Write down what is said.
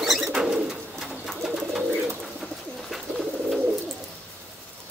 (no speech)